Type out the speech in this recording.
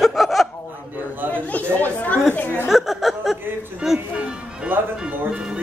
On the 11th day of Christmas, true love gave to me 11 lords of.